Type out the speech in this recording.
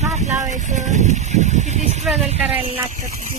भात लावायचं किती स्ट्रगल करायला लागतं.